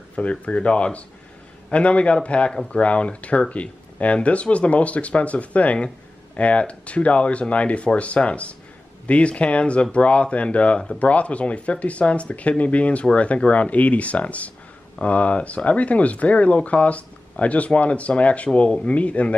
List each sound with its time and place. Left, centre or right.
0.1 s speech: left